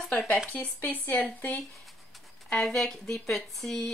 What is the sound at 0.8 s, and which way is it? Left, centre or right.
Speech, left.